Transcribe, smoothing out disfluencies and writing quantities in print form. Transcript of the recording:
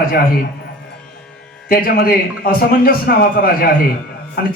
राजा आहे, त्याच्यामध्ये असमंजस नावाचा राजा आहे आणि.